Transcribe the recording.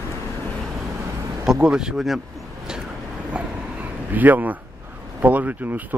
Погода сегодня явно в положительную сторону.